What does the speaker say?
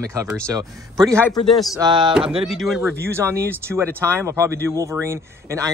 Cover. So pretty hyped for this. I'm going to be doing reviews on these two at a time. I'll probably do Wolverine and Iron